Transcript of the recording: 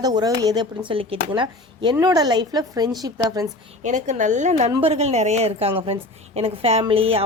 உறவு எது அப்படின்னு சொல்லி கேட்டிங்கன்னா, என்னோடய லைஃப்பில் ஃப்ரெண்ட்ஷிப் தான் ஃப்ரெண்ட்ஸ். எனக்கு நல்ல நண்பர்கள் நிறைய இருக்காங்க ஃப்ரெண்ட்ஸ். எனக்கு ஃபேமிலி.